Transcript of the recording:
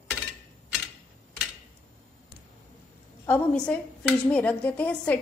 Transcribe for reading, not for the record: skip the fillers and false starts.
अब हम इसे फ्रिज में रख देते हैं सेट।